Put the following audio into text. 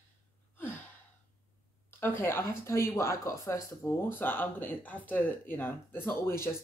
Okay, I'll have to tell you what I got first of all. So I'm gonna have to, you know, it's not always just